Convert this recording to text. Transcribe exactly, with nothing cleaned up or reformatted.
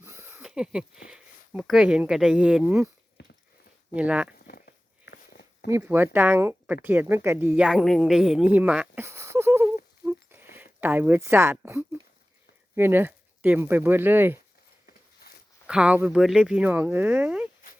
บ่เคยเห็นก็ได้เห็น นี่ละ มีผัวต่างประเทศมันก็ดีอย่างหนึ่งได้เห็นหิมะ ตายเบิดศาสตร์ เนี่ยนะเต็มไปเบิดเลย ขาวไปเบิดเลยพี่น้องเอ้ย